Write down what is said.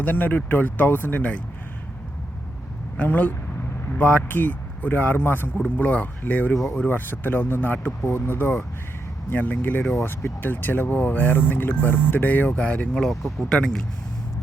അതന്നെ ഒരു 12,000-നായി. നമ്മൾ ബാക്കി ഒരു 6 മാസം കൂടുമ്പോഴോ അല്ലെ ഒരു വർഷത്തിലോ ഒന്ന് നാട്ടിൽ പോകുന്നതോ ഇനി അല്ലെങ്കിൽ ഒരു ഹോസ്പിറ്റൽ ചിലവോ വേറെ എന്തെങ്കിലും ബർത്ത്ഡേയോ കാര്യങ്ങളോ ഒക്കെ കൂട്ടുകയാണെങ്കിൽ.